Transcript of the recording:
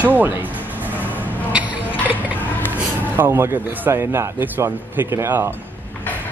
Surely. Oh my goodness, saying that, this one's picking it up.